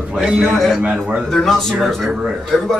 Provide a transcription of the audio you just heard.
And you know, it doesn't matter where they're not so much everywhere. Everybody.